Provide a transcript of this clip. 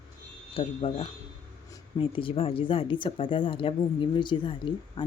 तर बघा, मेथीची भाजी झाली, चपात्या झाल्या, भोंगी मिरची झाली. आणि.